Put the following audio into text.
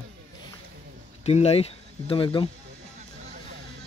टिमलाई एकदम एकदम।